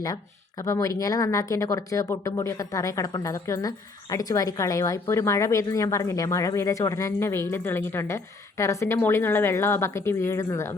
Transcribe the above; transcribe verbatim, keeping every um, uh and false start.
അപ്പോൾ മുരിങ്ങയില നന്നാക്കിയതിന്റെ കുറച്ച് പൊട്ടും പൊടിയൊക്കെ തറയിൽ കിടപ്പുണ്ട്. അതൊക്കെ ഒന്ന് അടിച്ച് വാരി കളയുക. ഇപ്പോൾ ഒരു മഴ പെയ്തെന്ന് ഞാൻ പറഞ്ഞില്ലേ, മഴ പെയ്ത ഉടനെ തന്നെ വെയിലും തെളിഞ്ഞിട്ടുണ്ട്. ടെറസിന്റെ മുകളിൽ നിന്നുള്ള വെള്ളം ആ ബക്കറ്റ് വീഴുന്നത്.